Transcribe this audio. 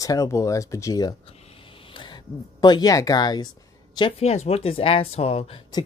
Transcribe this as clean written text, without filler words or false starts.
Terrible as Vegeta. But yeah, guys, Jeffree has worked his ass off to